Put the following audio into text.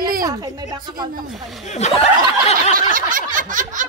Sa akin, may bank account ako sa kanya.